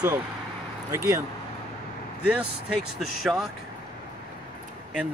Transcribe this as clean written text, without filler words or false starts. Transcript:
So again, this takes the shock and